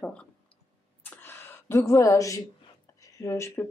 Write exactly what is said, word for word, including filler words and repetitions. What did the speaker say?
Donc voilà, je, je, je peux.